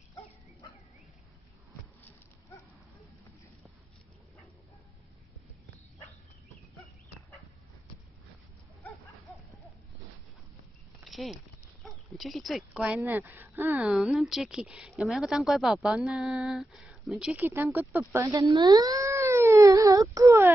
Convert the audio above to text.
OK，你 Jacky 最乖呢。嗯，那 Jacky 有没有当乖宝宝呢？我们 Jacky 当乖宝宝的呢，好乖。